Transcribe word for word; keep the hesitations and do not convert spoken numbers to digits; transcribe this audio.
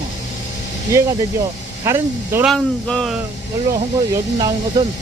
이해가 되죠? 다른 노란 걸로 한 거 요즘 나오는 것은.